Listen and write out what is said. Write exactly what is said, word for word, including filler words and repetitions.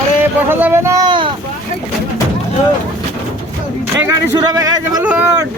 আরে বসা যাবে না, এই গাড়ি শুরু হবে, গাড়ি বলুন।